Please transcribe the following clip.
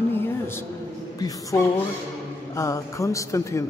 Years before Constantine.